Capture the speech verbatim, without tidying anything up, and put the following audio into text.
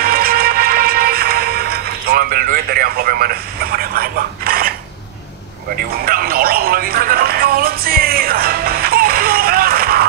Lo ngambil duit dari amplop yang mana? Yang ada yang lain, Bang. Nggak diundang, nyolong lagi. Gara-gara nyolot sih.